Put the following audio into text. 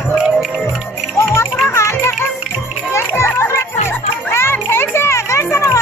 O oturak halde kız. Yenge oturak. Teyze versene.